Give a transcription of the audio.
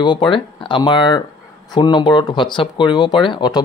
পাৰে, আমাৰ ফোন নম্বৰত হোৱাটছআপ কৰিব পাৰে অথবা।